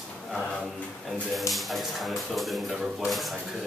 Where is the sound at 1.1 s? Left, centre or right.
Centre.